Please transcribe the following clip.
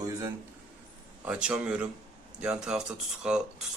O yüzden açamıyorum. Yan tarafta tutkal.